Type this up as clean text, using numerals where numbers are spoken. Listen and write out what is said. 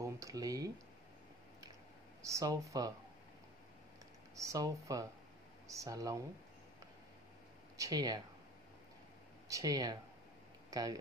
មធូលី Sofa, sofa សាឡុង Chair, chair កៅ។